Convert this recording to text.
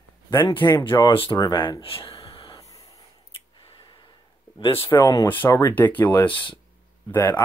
Then came Jaws: The Revenge. This film was so ridiculous that